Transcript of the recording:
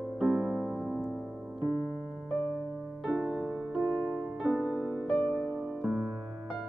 (no speech)